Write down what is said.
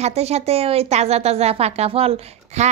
সাথে সাথে ওই তাজা তাজা পাকা ফল।